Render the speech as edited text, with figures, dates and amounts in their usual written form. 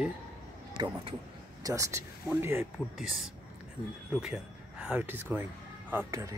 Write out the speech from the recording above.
Tomato. Just only I put this and look here how it is going after.